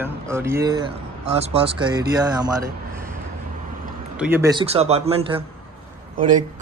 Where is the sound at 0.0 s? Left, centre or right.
Centre.